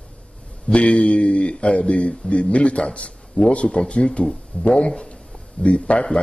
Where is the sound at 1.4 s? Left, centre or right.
Left.